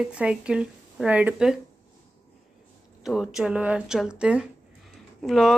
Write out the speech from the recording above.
एक cycle ride पे। तो चलो यार चलते हैं। व्लॉग।